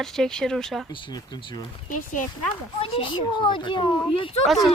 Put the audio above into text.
Patrzcie, jak się rusza. Jeszcze nie wkręciłem. Jeszcze prawo. O co?